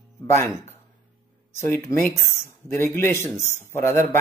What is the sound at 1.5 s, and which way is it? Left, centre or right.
Speech, left.